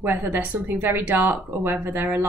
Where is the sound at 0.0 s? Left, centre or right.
Right.